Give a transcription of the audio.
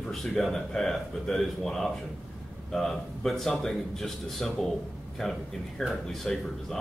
Pursue down that path, but that is one option. But something just a simple, kind of inherently safer design.